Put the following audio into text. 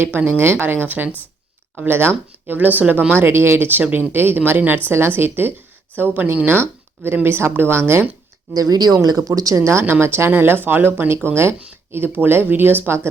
பண்ணுங்கள். பாருங்கள் ஃப்ரெண்ட்ஸ், அவ்வளோதான். எவ்வளோ சுலபமாக ரெடி ஆகிடுச்சு அப்படின்ட்டு. இது மாதிரி நட்ஸ் எல்லாம் சேர்த்து சர்வ் பண்ணிங்கன்னா விரும்பி சாப்பிடுவாங்க. இந்த வீடியோ உங்களுக்கு பிடிச்சிருந்தா நம்ம சேனலை ஃபாலோ பண்ணிக்கோங்க. இது போல் வீடியோஸ் பார்க்குற.